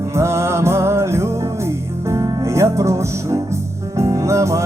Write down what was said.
Намалюй, я прошу, намалюй.